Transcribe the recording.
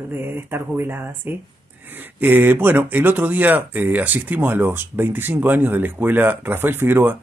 De estar jubilada, ¿sí? Bueno, el otro día asistimos a los 25 años de la escuela Rafael Figueroa.